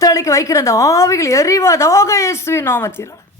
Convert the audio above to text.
வைக்கிற அந்த ஆவிகள் எரிவதாக இயேசுவின் நாமத்தில்.